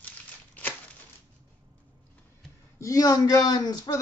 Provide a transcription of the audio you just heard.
Young Guns for